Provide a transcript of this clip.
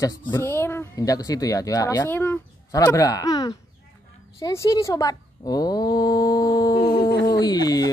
Sim. Pindah ke situ ya, ya. Sim. Salah berak. Sini sobat. Oh iya.